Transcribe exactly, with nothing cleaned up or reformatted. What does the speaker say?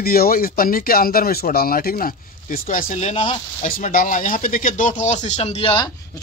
दिया हुआ, इस पन्नी के अंदर में इसको डालना है, ठीक ना। तो इसको ऐसे लेना है, इसमें डालना है। यहाँ पे देखिए दो ठो और सिस्टम दिया है।